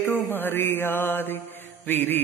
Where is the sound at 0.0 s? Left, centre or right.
Left.